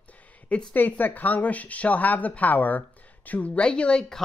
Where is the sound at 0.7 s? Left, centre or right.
Left.